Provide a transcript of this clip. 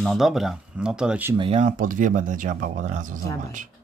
No dobra, no to lecimy. Ja po dwie będę dziabał od razu, zobacz.